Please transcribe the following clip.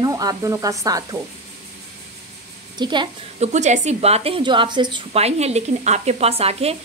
हो, आप दोनों का साथ हो, ठीक है। तो कुछ ऐसी बातें हैं जो आपसे छुपाई हैं, लेकिन आपके पास आके।